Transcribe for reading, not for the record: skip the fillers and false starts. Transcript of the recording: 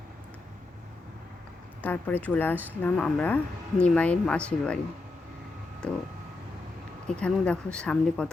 তারপরে চলে আসলাম আমরা নিমাইয়ের মাসির বাড়ি। তো এখানেও দেখো সামনে কত।